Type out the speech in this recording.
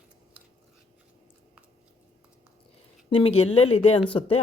ನಿಮಗೆ ಎಲ್ಲೆಲ್ಲಿದೆ ಅನಿಸುತ್ತೆ.